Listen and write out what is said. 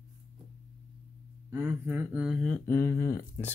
It's